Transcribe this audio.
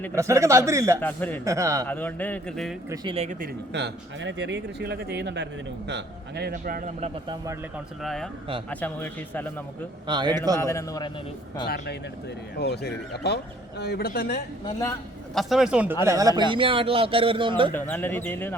Rest എടുക്കാൻ താല്പര്യമില്ല. താല്പര്യമില്ല. അതുകൊണ്ട് കൃഷിയിലേക്ക് തിരിഞ്ഞു. അങ്ങനെ ചെറിയ കൃഷികളൊക്കെ ചെയ്യുന്നുണ്ടായിരുന്നു ഇതിനു മുമ്പ്. അങ്ങനെ ഇരുന്നപ്പോഴാണ് നമ്മുടെ 10-ാം വാർഡിലെ കൗൺസിലറായ ആശാ മുകേഷ് ഈ സ്ഥലം നമുക്ക് വേണുനാഥൻ എന്ന് പറയുന്ന ഒരു സാറിന്റെ കയ്യിൽ നിന്ന് എടുത്തു തരികയാണ്. ഓ ശരി. അപ്പം ഇവിടെ തന്നെ നല്ല കസ്റ്റമേഴ്സും ഉണ്ട് അല്ലേ? നല്ല പ്രീമിയം ആയിട്ടുള്ള ആൾക്കാർ വരുന്നുണ്ട്. ഉണ്ട്. നല്ല രീതിയിൽ.